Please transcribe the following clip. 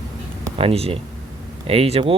아니지. A제곱.